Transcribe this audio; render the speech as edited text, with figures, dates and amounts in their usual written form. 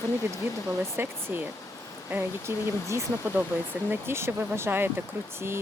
Вони відвідували секції, які їм дійсно подобаються, не ті, що ви вважаєте круті.